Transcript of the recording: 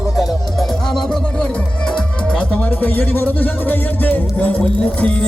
ആ മാപ്പിള പാട്ട് പാടിക്കോ. താത്തമാര് കയ്യടി, പുറത്ത് സ്ഥലത്ത് കയ്യടിച്ചേ. മുല്ലച്ചീര.